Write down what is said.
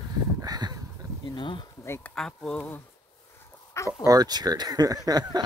You know, like apple. Orchard.